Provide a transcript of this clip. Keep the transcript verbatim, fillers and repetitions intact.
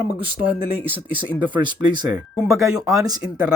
Magustuhan nila yung isa't isa in the first place eh. Kumbaga yung honest interaction.